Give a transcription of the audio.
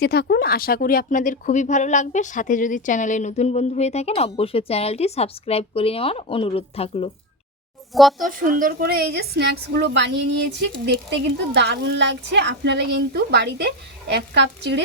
থাকুন, আশা করি আপনাদের খুবই ভালো লাগবে। সাথে যদি চ্যানেলে নতুন বন্ধু হয়ে থাকেন, অবশ্যই চ্যানেলটি সাবস্ক্রাইব করে নেওয়ার অনুরোধ থাকলো। কত সুন্দর করে এই যে স্ন্যাক্সগুলো বানিয়ে নিয়েছি, দেখতে কিন্তু দারুণ লাগছে। আপনারা কিন্তু বাড়িতে এক কাপ চিড়ে।